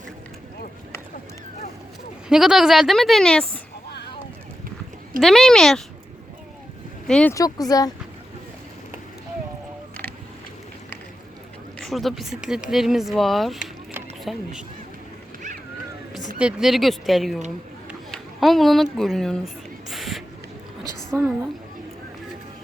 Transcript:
Ne kadar güzel değil mi Deniz? Değil mi Emir? Deniz çok güzel. Şurada bisikletlerimiz var. Çok güzelmiş. Bisikletleri gösteriyorum. Ama bulanık görünüyorsunuz. Açılsana lan.